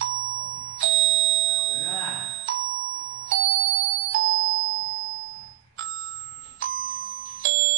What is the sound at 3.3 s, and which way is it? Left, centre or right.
Music, right.